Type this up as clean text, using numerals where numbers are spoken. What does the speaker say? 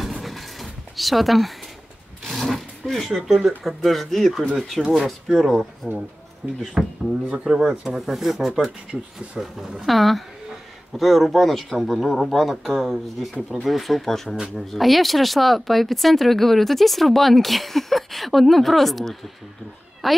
Что там? Ну, еще то ли от дождей, то ли от чего расперло. Вон, видишь, не закрывается она конкретно, вот так чуть-чуть стесать надо. А. Вот я рубаночком бы, но рубанок здесь не продается, у Паши можно взять. А я вчера шла по эпицентру и говорю, тут есть рубанки? Вот, ну просто. А чего это вдруг? А